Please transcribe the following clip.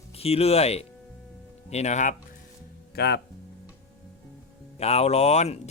ขี้เลื่อย นี่นะครับ กับ กาวร้อน